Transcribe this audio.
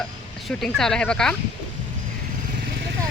Shooting चालू आहे बघा.